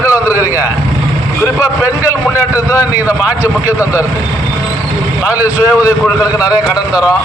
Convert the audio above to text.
வந்திருக்கிறீங்க. குறிப்பாக பெண்கள் முன்னேற்றத்தை தான் இன்னைக்கு நம்ம ஆட்சி முக்கியத்துவம் தருது. மகளிர் சுய உதவி குழுக்களுக்கு நிறைய கடன் தரோம்.